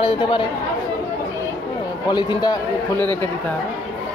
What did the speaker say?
যেতে পারে। পলিথিনটা খুলে রেখে দিতে হবে।